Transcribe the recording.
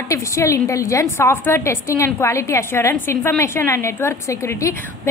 Artificial intelligence, software testing and quality assurance, information and network security.